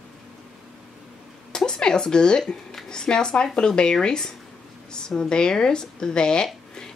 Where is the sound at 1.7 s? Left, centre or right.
Centre.